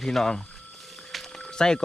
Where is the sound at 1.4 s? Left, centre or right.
Centre.